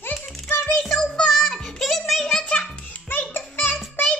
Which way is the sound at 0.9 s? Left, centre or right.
Centre.